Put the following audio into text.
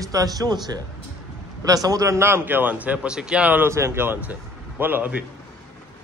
વિસ્તાર શું છે? એટલે સમુદ્રનું નામ કહેવાનું છે, પછી ક્યાં આવેલો છે એમ કહેવાનું છે. બોલો અભી.